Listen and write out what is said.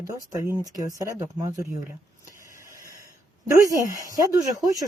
Доста, Вінницький осередок, Мазур Юля. Друзі, я дуже хочу,